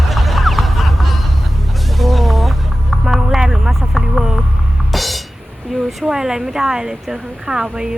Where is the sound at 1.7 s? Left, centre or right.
Centre.